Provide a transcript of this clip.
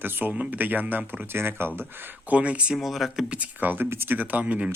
Solunum, bir de genden proteine kaldı. Konu eksiğim olarak da bitki kaldı. Bitki de tahminimce.